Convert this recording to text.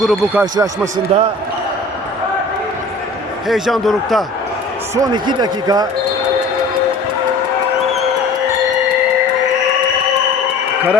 Grubu karşılaşmasında heyecan dorukta. Son 2 dakika. Kara